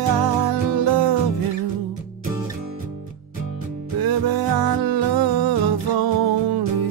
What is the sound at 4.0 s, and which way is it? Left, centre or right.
Music, right.